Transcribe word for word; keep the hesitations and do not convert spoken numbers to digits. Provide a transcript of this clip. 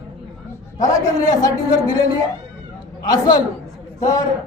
कला केंद्र यासाठी जर दिलेली असेल तर.